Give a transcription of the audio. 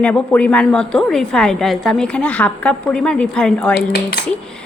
নেব পরিমাণ মতো রিফাইন্ড অয়েল। তো আমি এখানে হাফ কাপ পরিমাণ রিফাইন্ড অয়েল নিয়েছি।